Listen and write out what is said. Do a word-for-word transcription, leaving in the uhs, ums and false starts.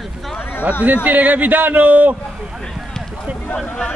Fatti sentire, capitano!